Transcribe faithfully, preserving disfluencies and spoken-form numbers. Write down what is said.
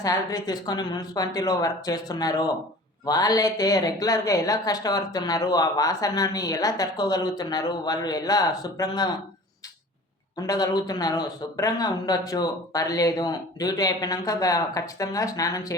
Salary తీసుకొని మున్సిపాలిటీలో work చేస్తున్నారో వాళ్ళైతే రెగ్యులర్గా ఎలా కష్టపడుతున్నారు, ఆ వాసనని ఎలా తట్టుకోగలుగుతున్నారు, వాళ్ళు ఎలా శుభ్రంగా ఉండగలుగుతున్నారు? శుభ్రంగా ఉండొచ్చు, పర్లేదు. డ్యూటీ అయిపోయినాక ఖచ్చితంగా స్నానం.